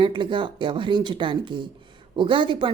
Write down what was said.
అన్నట్లుగా వ్యవహరించటానికి ఉగాది.